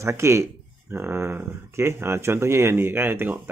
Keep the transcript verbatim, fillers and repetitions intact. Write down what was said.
Sakit. Ha, okey. Ha, contohnya yang ni kan, tengok.